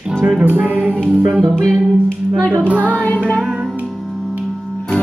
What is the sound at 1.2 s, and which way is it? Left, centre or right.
Speech, centre.